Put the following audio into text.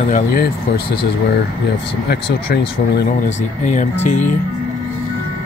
Of course, this is where we have some EXO trains, formerly known as the AMT.